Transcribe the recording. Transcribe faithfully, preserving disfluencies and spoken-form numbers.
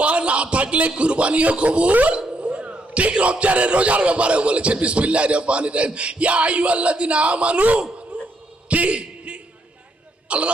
না থাকলে কুরবানিও কবুল। ঠিক রমজানের রোজার ব্যাপারে বলেছে, বিসমিল্লাহির রহমানির রহিম, ইয়া আইয়ুহাল্লাযিনা আমানু, কি আল্লাহ।